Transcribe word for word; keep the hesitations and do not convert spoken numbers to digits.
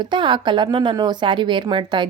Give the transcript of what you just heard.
ಆ ಕಲರ್ನ ನಾನು ಸ್ಯಾರಿ ವೇರ್ ಮಾಡ್ತಾ ಇದ್ದೀನಿ.